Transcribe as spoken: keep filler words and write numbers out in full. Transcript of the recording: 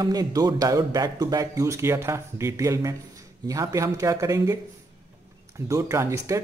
हमने दो diode back to back use किया था D T L में, यहाँ पे हम क्या करेंगे, दो ट्रांजिस्टर।